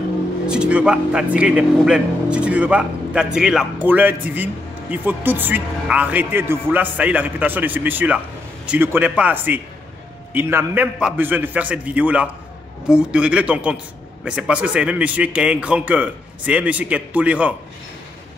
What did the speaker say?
Si tu ne veux pas t'attirer des problèmes, si tu ne veux pas t'attirer la colère divine, il faut tout de suite arrêter de vouloir salir la réputation de ce monsieur-là. Tu ne le connais pas assez. Il n'a même pas besoin de faire cette vidéo-là pour te régler ton compte. Mais c'est parce que c'est un monsieur qui a un grand cœur. C'est un monsieur qui est tolérant.